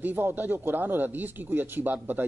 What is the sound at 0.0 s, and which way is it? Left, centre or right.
Speech, right.